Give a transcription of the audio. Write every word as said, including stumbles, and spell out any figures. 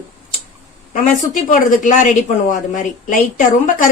நம்ம சுத்தி போடுறதுக்கெல்லாம் ரெடி பண்ணுவோம். அது மாதிரி லைட்டா ரொம்ப.